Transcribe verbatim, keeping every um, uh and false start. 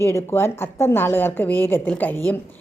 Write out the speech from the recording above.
നേടിയെടുക്കുവാൻ അത്തം നാളുകാർക്ക് വേഗത്തിൽ കഴിയും.